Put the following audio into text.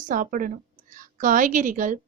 சாப்பிடணும். காய்கறிகள்,